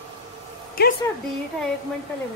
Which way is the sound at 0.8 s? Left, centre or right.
Left.